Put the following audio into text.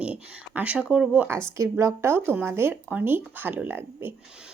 আশা করব আজকের ব্লগটাও তোমাদের অনেক ভালো লাগবে।